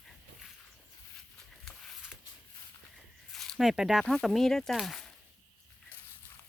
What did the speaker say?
ไม้ประดับเฮาก็มีเด้อจ้า